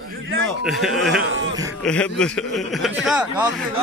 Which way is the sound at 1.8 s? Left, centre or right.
Centre.